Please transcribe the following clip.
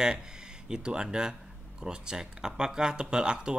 itu Anda cross check. Apakah tebal aktual?